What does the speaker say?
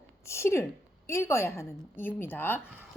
시를 읽어야 하는 이유입니다.